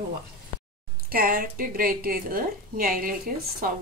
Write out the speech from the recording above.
Carrot grate ചെയ്തത് ഇനി അതിലേക്ക്.